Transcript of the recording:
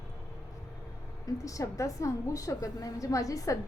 ते शब्दात सांगूच शकत नाही. म्हणजे माझी.